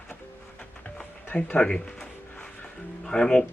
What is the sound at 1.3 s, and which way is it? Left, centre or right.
Speech, left.